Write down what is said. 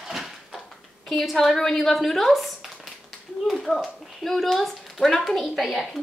Can you tell everyone you love noodles? Noodles. Noodles. We're not going to eat that yet. Can